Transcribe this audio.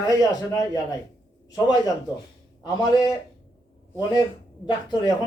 আসে না, ইয়া নাই, সবাই জানতো। আমারে অনেক ডাক্তার এখন।